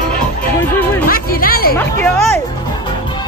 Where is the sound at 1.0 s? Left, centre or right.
Left.